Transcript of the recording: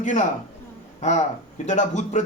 কি না? হ্যাঁ, কিন্তু এটা ভূত প্রেত।